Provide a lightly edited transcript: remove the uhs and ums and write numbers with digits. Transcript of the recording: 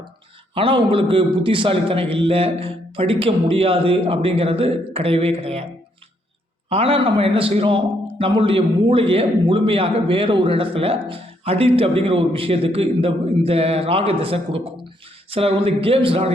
ஆனால் உங்களுக்கு புத்திசாலித்தனம் இல்லை, படிக்க முடியாது அப்படிங்கிறது கிடையவே கிடையாது. ஆனால் நம்ம என்ன செய்கிறோம்? நம்மளுடைய மூளையை முழுமையாக வேறு ஒரு இடத்துல அடிக்ட் அப்படிங்கிற ஒரு விஷயத்துக்கு இந்த ராகு திசை கொடுக்கும். சிலர் வந்து கேம்ஸ் விளையாட.